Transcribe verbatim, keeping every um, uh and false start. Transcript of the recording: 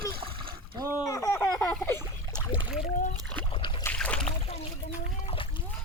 Oh.